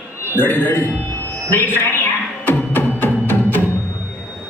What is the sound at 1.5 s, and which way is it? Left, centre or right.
Music, left.